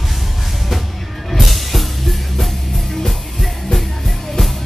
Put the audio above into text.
(no speech)